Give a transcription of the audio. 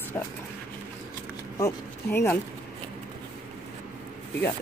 Stuck. Oh, hang on. We got